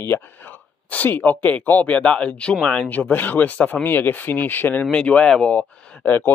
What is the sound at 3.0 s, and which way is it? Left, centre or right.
Speech, left.